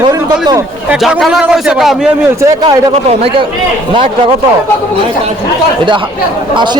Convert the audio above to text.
হরিণ কত? জাকানা কইছে কা মিয়া মিয়া হইছে কা। এটা কত? নাইকা না একটা কত? এটা 80।